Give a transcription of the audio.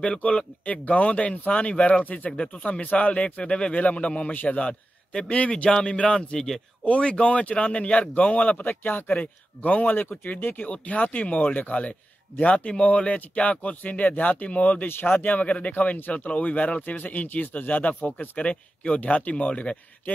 बिल्कुल एक गांव दा इंसान ही वायरल थी सकदे। तुसां मिसाल देख सकदे वे वेला मुंडा मोहम्मद शहजाद ते बे भी जाम इमरान सी गए, वो भी गांव च रहंदे। यार गांव वाला पता क्या करे, गांव वाले को चाहिए कि वो देहाती माहौल दिखा ले, देहाती माहौल च क्या कुछ सींदे, देहाती माहौल दी शादियां वगैरह दिखावे, इंशाअल्लाह ताला वो भी वायरल थी। वैसे इन चीज़ तो ज़्यादा फोकस करे कि वो देहाती माहौल दिखाए। ते।